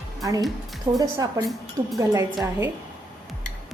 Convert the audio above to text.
आणि थोडंसं आपण तूप घालायचं आहे.